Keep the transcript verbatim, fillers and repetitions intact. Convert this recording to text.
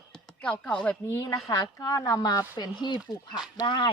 เก่าๆแบบนี้นะคะ ก็นำมาเป็นที่ปลูกผักได้